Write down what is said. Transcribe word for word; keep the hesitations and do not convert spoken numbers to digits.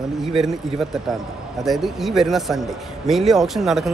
ഈ വരുന്ന ഇരുപത്തെട്ടാം തീയതി, അതായത് ഈ വരുന്ന Sunday. Mainly option നടക്കുന്നത്.